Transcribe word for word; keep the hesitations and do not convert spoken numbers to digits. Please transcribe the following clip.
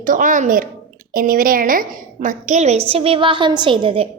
ആമിർ എന്നിവരെയാണ് മക്കയിൽ വെച്ച് വിവാഹം ചെയ്തത്.